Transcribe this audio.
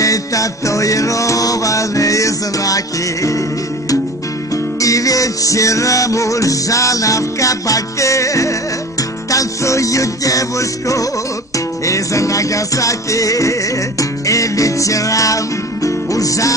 Татуированные знаки. И вечером у Жана в кабаке танцуют девушку из Нагасаки. И вечером у Жана.